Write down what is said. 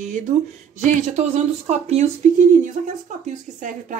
Gente, eu tô usando os copinhos pequenininhos, aqueles copinhos que servem pra